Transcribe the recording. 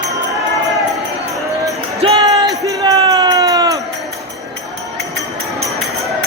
Jai Shriram.